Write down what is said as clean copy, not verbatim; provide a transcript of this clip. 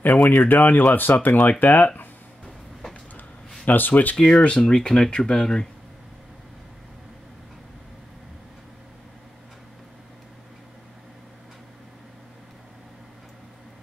And when you're done, you'll have something like that. Now switch gears and reconnect your battery.